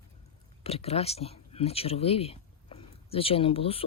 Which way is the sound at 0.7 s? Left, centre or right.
Centre.